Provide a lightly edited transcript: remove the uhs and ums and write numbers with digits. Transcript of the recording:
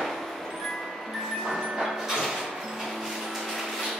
(no speech)